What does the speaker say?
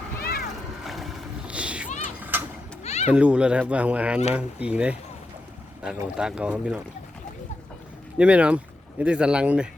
เพิ่นรู้แล้วนะครับว่าหัวอาหารมาปีงเลย ตักเอาตักเอาครับพี่น้อง นี่แม่น้ำนี่ที่สันหลังเลย